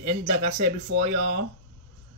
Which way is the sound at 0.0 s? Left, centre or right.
Right.